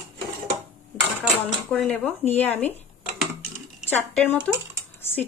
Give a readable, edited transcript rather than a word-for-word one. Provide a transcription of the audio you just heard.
ঢাকা বন্ধ করে নেব। নিয়ে আমি 4টের মতো সিটি।